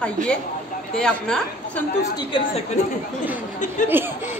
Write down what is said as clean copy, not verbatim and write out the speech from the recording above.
खाइयै ते अपना संतुष्टि करी सकने।